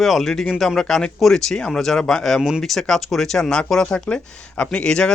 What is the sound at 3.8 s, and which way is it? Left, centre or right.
Speech, left.